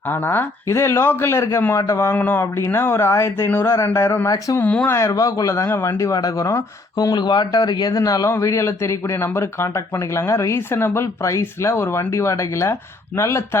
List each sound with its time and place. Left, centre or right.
0.1 s speech: left
0.7 s a man's voice: left
4.5 s speech: left
4.9 s a man's voice: left
6.0 s a man's voice: left
6.9 s a man's voice: left